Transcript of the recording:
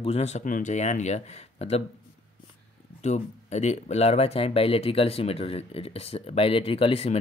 बुझ्न सक्नुहुन्छ यहाँनिर, मतलब त्यो लार्भा चाहिँ बाइलेट्रिकली।